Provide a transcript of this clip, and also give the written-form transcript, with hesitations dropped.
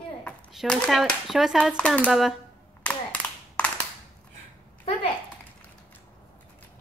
Show us how it's done, Bubba. Do it. Flip it.